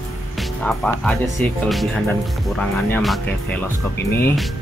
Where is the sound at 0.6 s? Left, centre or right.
Centre.